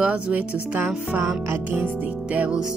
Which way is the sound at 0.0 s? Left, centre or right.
Right.